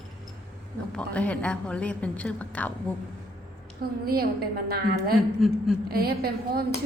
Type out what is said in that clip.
ก็บอกเลยเห็นนะพอเรียกเป็นชื่อปลาเก๋าปุ๊บ เพิ่งเรียกมันเป็นมานานแล้ว อันนี้เป็นเพราะว่ามันชื่อ